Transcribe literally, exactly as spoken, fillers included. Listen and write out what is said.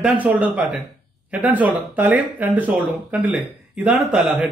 And shoulder pattern, head and shoulder, തലയും രണ്ട് ഷോൾഡറും കണ്ടില്ലേ, ഇതാണ് തല.